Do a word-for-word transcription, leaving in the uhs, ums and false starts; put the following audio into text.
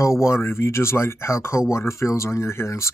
Cold water, if you just like how cold water feels on your hair and skin.